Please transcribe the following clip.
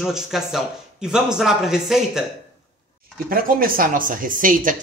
Notificação. E vamos lá para a receita? E para começar a nossa receita,